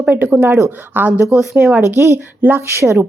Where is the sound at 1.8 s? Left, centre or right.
Right.